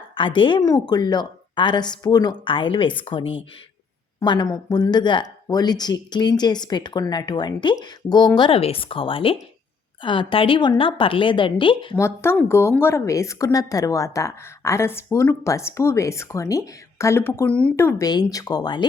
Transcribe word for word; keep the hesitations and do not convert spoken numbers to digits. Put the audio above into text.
అదే మూకుల్లో అర spoon oil వేసుకొని మనము ముందుగా ఒలిచి క్లీన్ చేసి పెట్టుకున్నటువంటి గోంగూర వేసుకోవాలి. తడి ఉన్నా పర్లేదండి. మొత్తం గోంగూర వేసుకున్న తరువాత అర స్పూను పసుపు వేసుకొని కలుపుకుంటూ వేయించుకోవాలి.